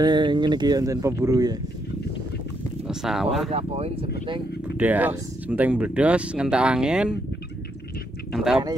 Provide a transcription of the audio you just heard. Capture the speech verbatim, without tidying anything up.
Ngene iki ancen pemburu ya. Sawah Poin poin sepenting budal. Sing penting bledos ngentek angin. Ngentek.